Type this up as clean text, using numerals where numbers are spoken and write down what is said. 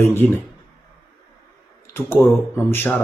Wengine tuko na mshahara.